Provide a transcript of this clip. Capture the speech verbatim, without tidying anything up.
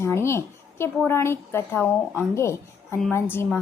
જાણીએ કે પૌરાણિક કથાઓ અંગે હનુમાનજી.